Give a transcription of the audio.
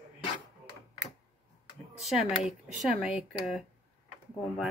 Semmelyik gomba.